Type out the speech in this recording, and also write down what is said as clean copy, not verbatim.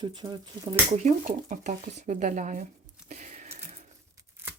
Цю велику гілку отак ось видаляю.